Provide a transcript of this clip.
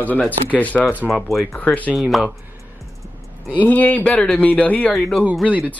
On that 2K, shout out to my boy Christian. You know, he ain't better than me though. He already know who really the